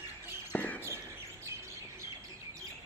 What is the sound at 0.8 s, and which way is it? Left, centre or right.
Chirp, right.